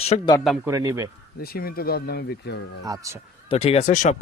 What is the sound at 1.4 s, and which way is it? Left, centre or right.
Speech, left.